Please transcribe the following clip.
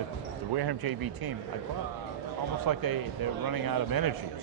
The Wareham JV team, I thought almost like they're running out of energy.